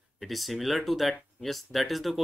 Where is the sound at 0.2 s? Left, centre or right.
Centre.